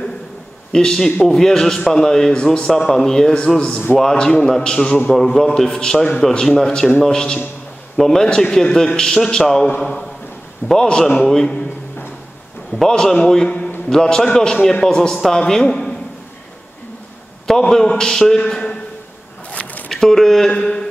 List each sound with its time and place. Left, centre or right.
0.7 s a man's voice: centre
5.1 s a man's voice: centre
12.7 s a man's voice: centre
17.5 s a man's voice: centre
19.5 s a sound: left
19.9 s a man's voice: centre